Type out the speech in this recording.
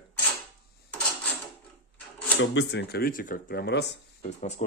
Все быстренько, видите, как прям раз. То есть насколько.